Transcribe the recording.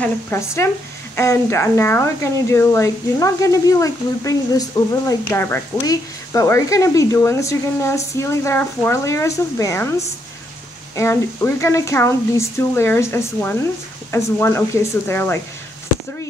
Kind of press them. And now we're gonna do like, you're not gonna be like looping this over like directly, but what you're gonna be doing is you're gonna see like there are 4 layers of bands, and we're gonna count these 2 layers as one. Okay, so there are like 3.